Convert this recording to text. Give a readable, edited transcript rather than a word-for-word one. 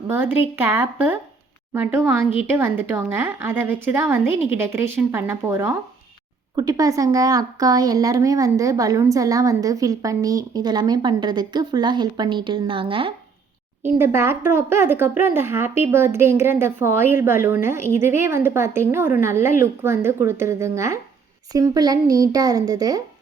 Birthday gap மட்டும் வாங்கிட்டு வந்துட்டோங்க. அதை வச்சு தான் வந்து இன்றைக்கி டெக்கரேஷன் பண்ண போகிறோம். குட்டி பசங்க, அக்கா எல்லாருமே வந்து பலூன்ஸ் எல்லாம் வந்து ஃபில் பண்ணி இதெல்லாமே பண்ணுறதுக்கு ஃபுல்லாக ஹெல்ப் பண்ணிகிட்டு இருந்தாங்க. இந்த பேக் ட்ராப்பு, அதுக்கப்புறம் அந்த ஹாப்பி பர்த்டேங்கிற அந்த ஃபாயில் பலூனு, இதுவே வந்து பார்த்திங்கன்னா ஒரு நல்ல லுக் வந்து கொடுத்துருதுங்க. சிம்பிள் அண்ட் நீட்டாக இருந்தது.